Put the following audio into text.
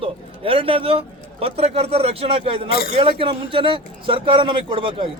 ಎರಡನೇದು ಪತ್ರಕರ್ತರ ರಕ್ಷಣಾ ಕಾಯ್ದೆ. ನಾವು ಕೇಳೋಕ್ಕಿಂತ ಮುಂಚೆನೆ ಸರ್ಕಾರ ನಮಗೆ ಕೊಡಬೇಕಾಗಿತ್ತು.